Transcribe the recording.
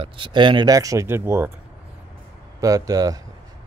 And it actually did work. But